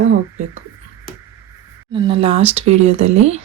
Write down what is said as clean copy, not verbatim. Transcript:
ಹೋಗಬೇಕು. ನನ್ನ ಲಾಸ್ಟ್ ವಿಡಿಯೋದಲ್ಲಿ.